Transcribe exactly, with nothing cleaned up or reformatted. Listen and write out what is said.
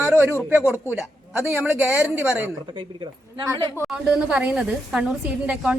ഒരു ഉറുപ്പ്യ കൊടുക്കൂല. അത് നമ്മൾ ഗ്യാരണ്ടി പറയുന്നു. അക്കൗണ്ട് എന്ന് പറയുന്നത് കണ്ണൂർ സീഡിന്റെ അക്കൗണ്ട്.